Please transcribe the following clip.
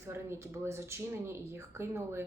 Тварин, які були зачинені і їх кинули.